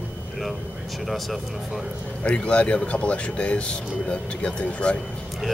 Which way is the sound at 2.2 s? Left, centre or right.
Left.